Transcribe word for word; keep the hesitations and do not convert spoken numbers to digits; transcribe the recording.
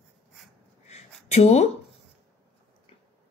Two.